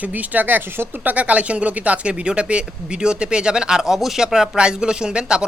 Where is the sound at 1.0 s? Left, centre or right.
Right.